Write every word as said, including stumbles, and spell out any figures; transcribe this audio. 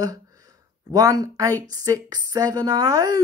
one eight six seven oh.